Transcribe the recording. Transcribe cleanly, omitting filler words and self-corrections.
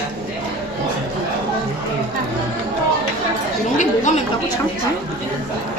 이런 게 뭐가 맵다고 참. 응?